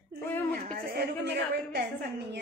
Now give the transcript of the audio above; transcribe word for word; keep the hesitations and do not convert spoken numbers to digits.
नहीं तो मुझे पीछे रुकने का कोई टेंशन नहीं है।